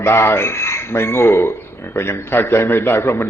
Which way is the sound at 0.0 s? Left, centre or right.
Left.